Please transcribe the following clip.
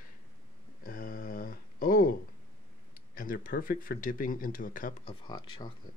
Oh, and they're perfect for dipping into a cup of hot chocolate.